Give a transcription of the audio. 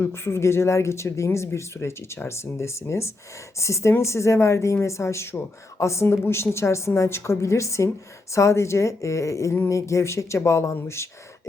Uykusuz geceler geçirdiğiniz bir süreç içerisindesiniz. Sistemin size verdiği mesaj şu. Aslında bu işin içerisinden çıkabilirsin. Sadece elini gevşekçe bağlanmış.